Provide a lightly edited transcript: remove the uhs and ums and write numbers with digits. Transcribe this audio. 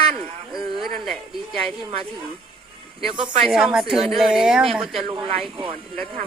น เออ นั่นแหละ ดีใจที่มาถึง เดี๋ยวก็ไปช่องเสือเด้อ เดี๋ยวแม่ก็จะลงไลฟ์ก่อน แล้วทำ